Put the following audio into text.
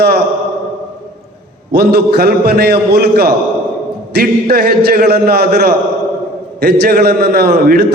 ಒಂದು ಕಲ್ಪನೆಯ ಮೂಲಕ ದಿಟ್ಟ ಹೆಜ್ಜೆಗಳನ್ನು, ಅದರ ಹೆಜ್ಜೆಗಳನ್ನು ನಾವು ಇಡ್ತಾ.